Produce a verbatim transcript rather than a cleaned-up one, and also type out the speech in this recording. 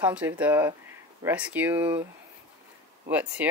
Comes with the rescue words here.